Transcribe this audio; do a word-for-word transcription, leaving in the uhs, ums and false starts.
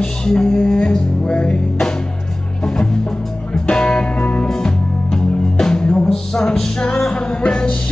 She's away. No sunshine when she.